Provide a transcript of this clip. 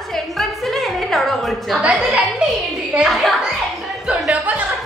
എൻട്രൻസിൽ എലേന്റെ അവിടെ ഒളിച്ചു. അതായത് രണ്ട് എൻട്രൻസ് ഉണ്ട്. അപ്പൊ.